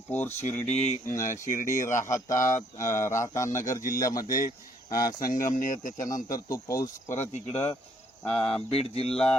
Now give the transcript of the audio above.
पूर, शिर्डी, राहता, राहता नगर जिल्ह्यामध्ये, संगमनेर, त्याच्यानंतर तो पाऊस परत इकडं बीड जिल्हा.